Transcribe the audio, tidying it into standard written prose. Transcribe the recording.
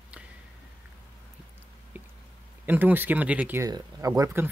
Eu não tenho um esquema dele aqui agora porque eu não